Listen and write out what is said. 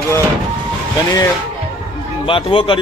कनि बाँटबो करियौ।